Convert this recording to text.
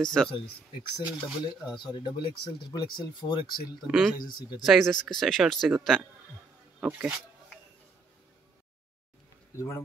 Sizes XL, double, sorry, XXL, XXL, 4XL ತನಕ sizes ಸಿಗುತ್ತೆ. Sizes shirt ಸಿಗುತ್ತೆ. Okay. ಇದು ಮೇಡಮ್.